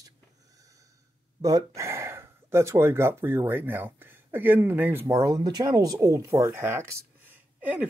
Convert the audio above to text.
But that's what I've got for you right now. Again, the name's Marlon. The channel's Old Fart Hacks. And if